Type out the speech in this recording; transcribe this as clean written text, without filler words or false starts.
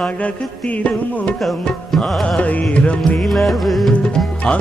அழகு திருமுகம் ஆயிரம் நிலவு.